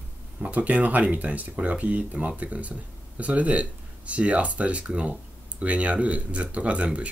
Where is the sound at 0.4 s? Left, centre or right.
Right.